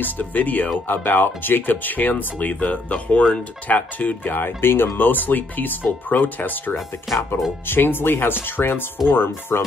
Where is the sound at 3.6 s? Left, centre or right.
Left.